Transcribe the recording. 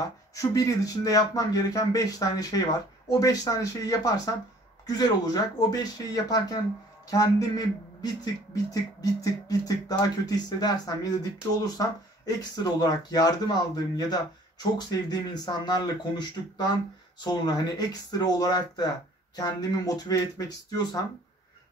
Şu bir yıl içinde yapmam gereken 5 tane şey var. O 5 tane şeyi yaparsam güzel olacak. O 5 şeyi yaparken kendimi bir tık, bir tık, bir tık, bir tık daha kötü hissedersem ya da dipte olursam ekstra olarak yardım aldığım ya da çok sevdiğim insanlarla konuştuktan sonra hani ekstra olarak da kendimi motive etmek istiyorsam.